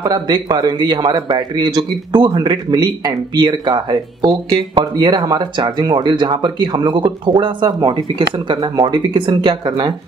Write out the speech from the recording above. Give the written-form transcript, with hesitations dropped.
पर आप देख पा रहे होंगे ये हमारा बैटरी है जो कि 200 मिली एम्पियर का है। ओके, और ये रहा हमारा चार्जिंग मॉड्यूल, जहां पर कि हम लोगों को थोड़ा सा मॉडिफिकेशन करना है। मॉडिफिकेशन क्या करना है,